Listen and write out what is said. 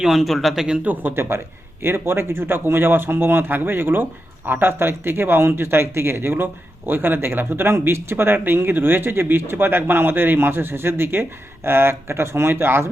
অঞ্চলটাতে কিন্তু হতে পারে। এরপরে কিছুটা কমে যাওয়ার সম্ভাবনা থাকবে, যেগুলো 28 তারিখ থেকে বা 29 তারিখ থেকে, যেগুলো ওইখানে দেখলাম। সুতরাং বৃষ্টিপাতের একটা ইঙ্গিত রয়েছে যে বৃষ্টিপাত একবার আমাদের এই মাসের শেষের দিকে একটা সময়তে আসবে।